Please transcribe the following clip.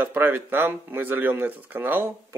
Отправить нам, мы зальем на этот канал.